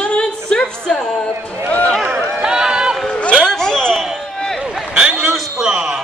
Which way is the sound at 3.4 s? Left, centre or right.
Centre.